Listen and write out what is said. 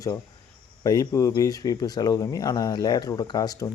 Pipe PVC pipe செலவு கம்மி. ஆனால் லேடரோட காஸ்ட் வந்து.